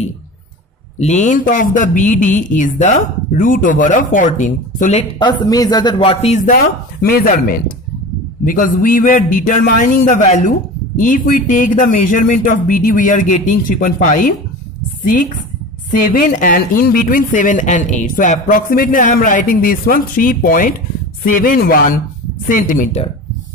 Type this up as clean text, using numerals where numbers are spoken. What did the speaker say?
Length of the BD is the root over of 14. So let us measure that what is the measurement, because we were determining the value. If we take the measurement of BD, we are getting 3.5, 6, 7 and in between 7 and 8. So approximately I am writing this one 3.71 centimeter.